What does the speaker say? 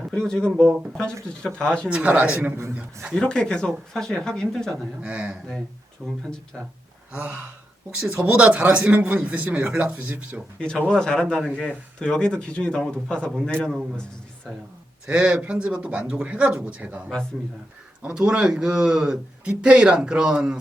그리고 지금 뭐 편집도 직접 다 하시는데 잘 아시는군요. 이렇게 계속 사실 하기 힘들잖아요. 네. 네, 좋은 편집자. 아, 혹시 저보다 잘하시는 분 있으시면 연락 주십시오. 이 저보다 잘한다는 게 또 여기도 기준이 너무 높아서 못 내려놓은 것일 수도 있어요. 제 편집에 또 만족을 해가지고 제가 맞습니다. 아무튼 오늘 그 디테일한 그런.